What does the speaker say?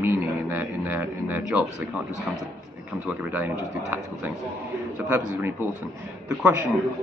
Meaning in their jobs. They can't just come to work every day and just do tactical things. So purpose is really important. The question